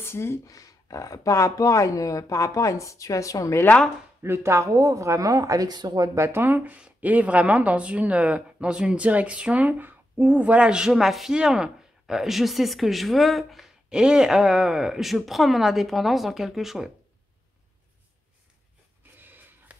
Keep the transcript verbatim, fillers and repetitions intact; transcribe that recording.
Euh, par rapport à une, par rapport à une situation. Mais là, le tarot, vraiment, avec ce roi de bâton, est vraiment dans une, dans une direction où, voilà, je m'affirme, euh, je sais ce que je veux et euh, je prends mon indépendance dans quelque chose.